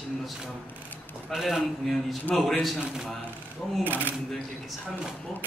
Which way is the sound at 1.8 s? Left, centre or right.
Centre.